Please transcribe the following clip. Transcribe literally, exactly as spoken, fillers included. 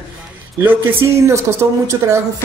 Lo que sí nos costó mucho trabajo fue